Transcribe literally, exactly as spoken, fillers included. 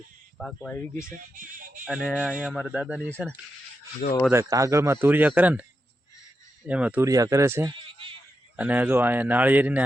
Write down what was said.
પાકવા આવી ગઈ છે. અને અહીંયા અમારા દાદાની છે ને, જો બધા કાગળમાં તુરિયા કરે ને, એમાં તુરિયા કરે છે. અને જો અહીંયા નાળિયેરીને.